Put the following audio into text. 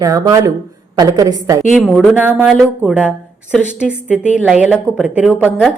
నామాలు పలకరిస్తాయి. ఈ మూడు నామాలు కూడా సృష్టి స్థితి లయలకు ప్రతిరూపంగా.